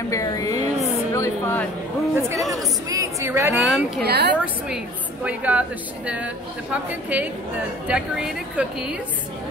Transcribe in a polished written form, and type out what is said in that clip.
Cranberries. Really fun. Let's get into the sweets. Are you ready? Pumpkin. More sweets. Well, you got the pumpkin cake, the decorated cookies.